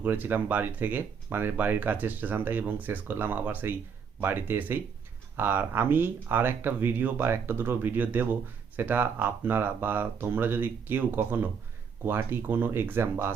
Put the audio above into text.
করেছিলাম বাড়ি থেকে, মানে বাড়ির কাছের স্টেশন থেকে, এবং শেষ করলাম আবার সেই বাড়িতে এসেই। আর আমি আর একটা ভিডিও বা একটা দুটো ভিডিও দেবো, সেটা আপনারা বা তোমরা যদি কেউ কখনো গুয়াহাটি কোনো এক্সাম বা।